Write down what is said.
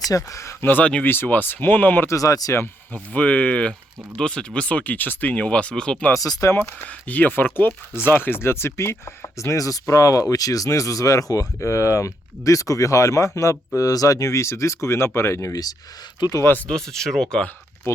На задню вісь у вас моноамортизація, в досить високій частині у вас вихлопна система, є фаркоп, захист для цепі, знизу справа, очі, знизу зверху дискові гальма на задню вісь, дискові на передню вісь. Тут у вас досить широка.